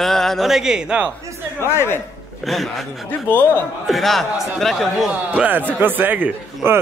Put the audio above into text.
Ô, neguinho, não. Vai, velho. Vou nada, velho. De boa. Será? Será que eu vou? Mano, você consegue.